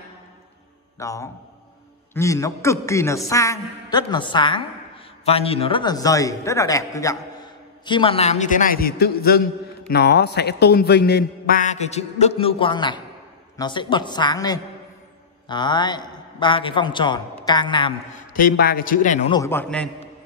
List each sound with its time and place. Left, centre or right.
0.9 s a man's voice: centre
18.3 s a man's voice: left
19.3 s a man's voice: centre